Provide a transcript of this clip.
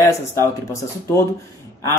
Peças, tal, aquele processo todo. A